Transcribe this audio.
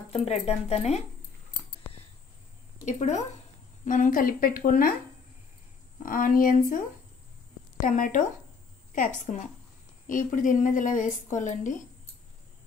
మొత్తం బ్రెడ్ అంతానే. ఇప్పుడు మనం కలిపి పెట్టుకున్న onions, tomato, capsicum ఇప్పుడు దీని మీద ఇలా వేసుకోవాలండి.